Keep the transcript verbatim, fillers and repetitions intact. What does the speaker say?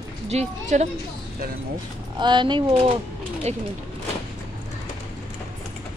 जी चलो। चलें मूव। आ, नहीं वो एक मिनट।